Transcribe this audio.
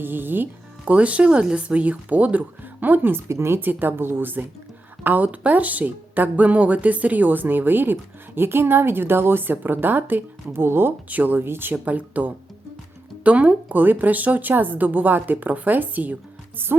Її, коли шила для своїх подруг модні спідниці та блузи. А от перший, так би мовити, серйозний виріб, який навіть вдалося продати, було чоловіче пальто. Тому, коли прийшов час здобувати професію,